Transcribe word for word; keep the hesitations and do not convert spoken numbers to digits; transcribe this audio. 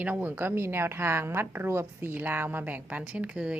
น้องหวึงก็มีแนวทางมัดรวมสี่ลาวมาแบ่งปันเช่นเคย